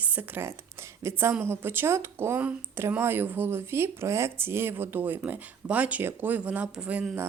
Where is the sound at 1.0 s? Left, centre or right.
Right; by 7.0 s centre.